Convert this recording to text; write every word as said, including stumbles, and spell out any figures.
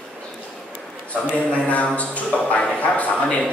สามเณรในนามชุดต่อไปนะครับสามเณร